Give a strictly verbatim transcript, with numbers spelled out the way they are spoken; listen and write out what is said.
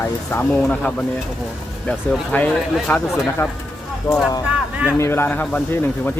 ายสามโมงนะครับ วันนี้โอ้โหแบบเซอร์ไพรส์ลูกค้าสุดๆนะครับ ก็ยังมีเวลานะครับวันที่ หนึ่ง ถึงวันที่